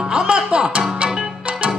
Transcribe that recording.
Amata.